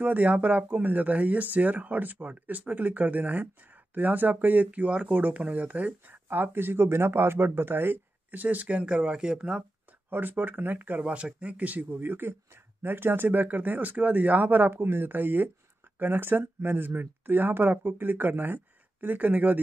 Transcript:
बाद यहाँ पर आपको मिल जाता है ये शेयर हॉटस्पॉट, इस पर क्लिक कर देना है। तो यहाँ से आपका ये QR code open हो जाता है। आप किसी को बिना पासवर्ड बताए इसे स्कैन करवा के अपना हॉटस्पॉट कनेक्ट करवा सकते हैं किसी को भी। ओके, नेक्स्ट यहाँ से बैक करते हैं। उसके बाद यहाँ पर आपको मिल जाता है ये कनेक्शन मैनेजमेंट, तो यहाँ पर आपको क्लिक करना है। क्लिक करने के बाद।